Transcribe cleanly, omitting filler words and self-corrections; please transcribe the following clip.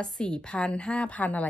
4,000 5,000 อะไร